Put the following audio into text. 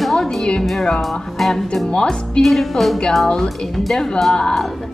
Told you, Mirror, I am the most beautiful girl in the world.